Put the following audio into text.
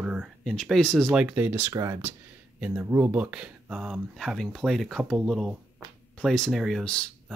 Inch bases like they described in the rule book. Having played a couple little play scenarios.